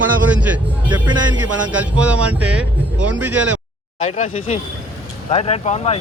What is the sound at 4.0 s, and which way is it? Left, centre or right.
Speech, left.